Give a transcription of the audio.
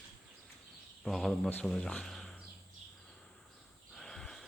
Bakalım nasıl olacak.